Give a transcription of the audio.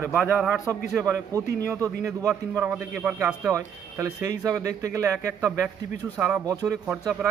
বাজার হাট সব কিছু এপারে প্রতিনিয়ত দিনে দুবার তিনবার আমাদেরকে এপারকে আসতে হয়। তাহলে সেই হিসাবে দেখতে গেলে এক একটা ব্যক্তি পিছু সারা বছরে খরচা প্রায়।